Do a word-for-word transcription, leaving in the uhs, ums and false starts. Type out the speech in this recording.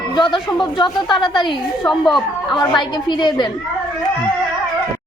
যত সম্ভব, যত তাড়াতাড়ি সম্ভব আমার বাইকে ফিরিয়ে দেন।